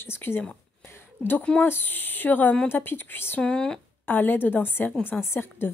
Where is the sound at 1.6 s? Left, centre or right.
Left.